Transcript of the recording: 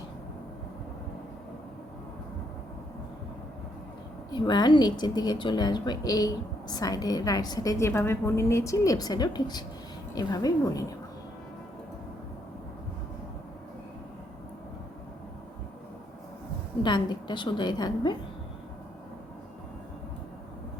এবার নিচের দিকে চলে আসবো। এই সাইডে রাইট সাইডে যেভাবে বুনে নিয়েছি লেফট সাইডেও ঠিক এভাবেই বুনে নেব। ডান দিকটা সোজাই থাকবে।